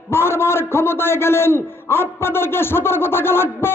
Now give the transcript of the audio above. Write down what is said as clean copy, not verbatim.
বারবার ক্ষমতায় গেলেন, আপনাদেরকে সতর্ক থাকা লাগবে।